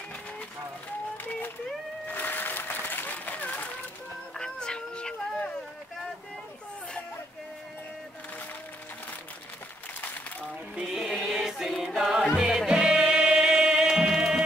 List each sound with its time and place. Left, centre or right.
2.0 s applause: left
4.4 s a sound: centre
10.8 s music: centre